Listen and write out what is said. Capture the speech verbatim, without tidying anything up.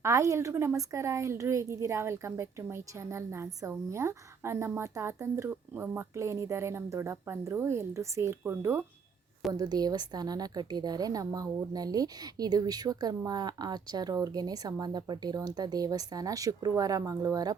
Hi, ಎಲ್ರಿಗೂ ನಮಸ್ಕಾರ. ಎಲ್ಲರೂ ಹೇಗಿದ್ದೀರಾ? Welcome back to my channel. ನಾನು ಸೌಮ್ಯ. ನಮ್ಮ ತಾತಂದರು ಮಕ್ಕಳೇನಿದ್ದಾರೆ, ನಮ್ಮ ದೊಡ್ಡಪ್ಪಂದರು ಎಲ್ಲರೂ ಸೇರಿಕೊಂಡು ಒಂದು ದೇವಸ್ಥಾನನ ಕಟ್ಟಿದ್ದಾರೆ ನಮ್ಮ ಊರಿನಲ್ಲಿ. ಇದು ವಿಶ್ವಕರ್ಮ ಆಚಾರ್ ಅವ್ರಿಗೇ ಸಂಬಂಧಪಟ್ಟಿರುವಂಥ ದೇವಸ್ಥಾನ. ಶುಕ್ರವಾರ, ಮಂಗಳವಾರ.